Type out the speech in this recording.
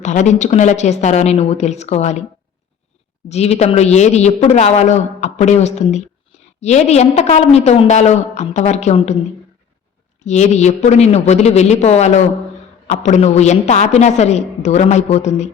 తలదించుకునేలా చేస్తారో అని నువ్వు తెలుసుకోవాలి. జీవితంలో ఏది ఎప్పుడు రావాలో అప్పుడే వస్తుంది. ఏది ఎంతకాలం నీతో ఉండాలో అంతవరకే ఉంటుంది. ఏది ఎప్పుడు నిన్ను వదిలి వెళ్ళిపోవాలో అప్పుడు నువ్వు ఎంత ఆపినా సరే దూరమైపోతుంది.